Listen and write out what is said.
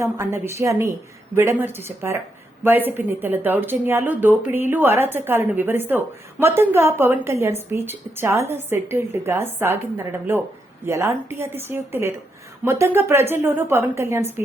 అన్న విషయాన్ని విడమర్చి చెప్పారు. వైసీపీ నేతల దౌర్జన్యాలు, దోపిడీలు, అరాచకాలను వివరిస్తూ మొత్తంగా పవన్ కళ్యాణ్ స్పీచ్ చాలా సెటిల్డ్ గా సాగిందనడంలో ఎలాంటి అతిశయోక్తి లేదు. మొత్తంగా ప్రజల్లోనూ పవన్ కళ్యాణ్ స్పీచ్.